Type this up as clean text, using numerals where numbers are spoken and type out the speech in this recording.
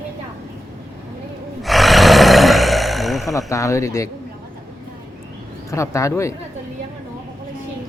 ให้จับเขาไม่ให้อุ้ม โอ้เขาหลับตาเลยเด็ก ๆเขาหลับตาด้วย มันอาจจะเลี้ยงอะเนาะเขาก็เลยชิน